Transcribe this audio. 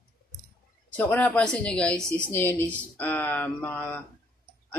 So kung napansin nyo guys, is ngayon is mga